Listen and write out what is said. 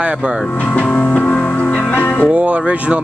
Firebird. All original.